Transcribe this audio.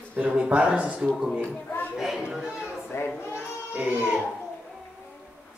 Pero mi padre sí estuvo conmigo.